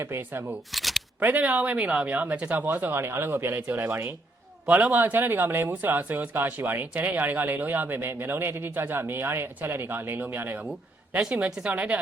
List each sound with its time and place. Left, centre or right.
0.0 s speech: right
0.7 s shuffling cards: centre
1.2 s speech: right
4.6 s speech: right